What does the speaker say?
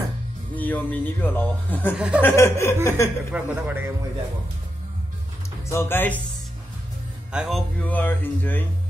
Yo mini bi olabo. Ekbar kotha koi thake moi etia ko. So guys, I hope you are enjoying.